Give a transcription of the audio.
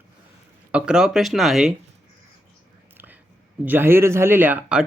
11वा प्रश्न आहे, जाहीर झालेल्या